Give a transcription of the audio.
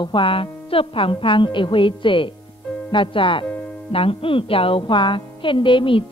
华做芳芳的火祭。6节，人向耶和华献礼物。